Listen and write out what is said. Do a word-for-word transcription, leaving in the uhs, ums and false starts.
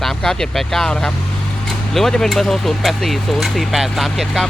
สาม เก้า เจ็ด แปด เก้า นะครับ หรือว่าจะเป็นเบอร์โทร ศูนย์ แปด สี่ ศูนย์ สี่ แปด สาม เจ็ด เก้า